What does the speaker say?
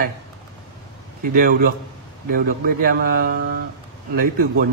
Thì đều được bên em lấy từ nguồn.